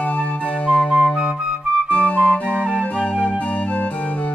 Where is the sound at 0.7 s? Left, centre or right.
Left.